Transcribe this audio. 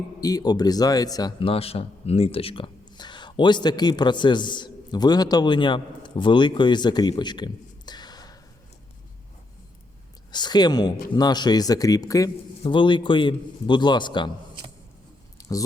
І обрізається наша ниточка. Ось такий процес виготовлення великої закріпочки. Схему нашої закріпки великої, будь ласка,